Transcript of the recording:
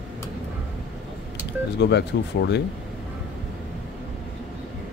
Let's go back 240.